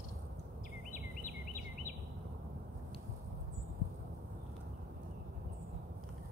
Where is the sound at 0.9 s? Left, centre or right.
Left.